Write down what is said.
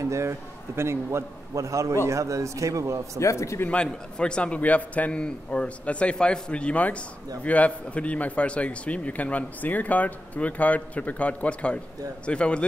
There, depending what hardware you have that is capable of something. You have to keep in mind, for example, we have 10 or let's say 5 3DMarks. Yeah. If you have a 3DMark Fire Strike Extreme, you can run single card, dual card, triple card, quad card. Yeah. So if I would